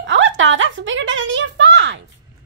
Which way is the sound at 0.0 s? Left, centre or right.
Right.